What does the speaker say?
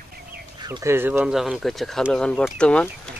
সুখে জীবন যাপন করছে খালু এখন বর্তমান।